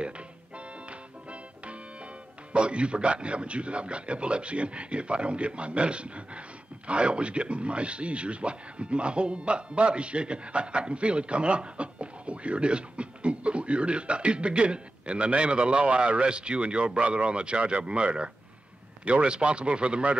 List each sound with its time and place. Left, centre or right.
0.8 s music: right
2.5 s speech: right